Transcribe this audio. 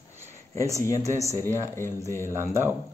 El siguiente sería el de Landau.